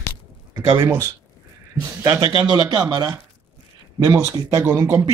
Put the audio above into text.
Acá vemos, está atacando la cámara. Vemos que está con un compita.